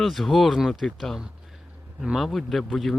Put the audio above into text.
Розгорнутий там. Мабуть, для будівництва.